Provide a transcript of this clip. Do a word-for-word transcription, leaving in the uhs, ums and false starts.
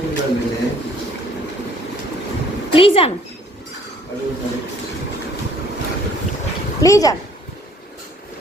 Please Anu, please Anu.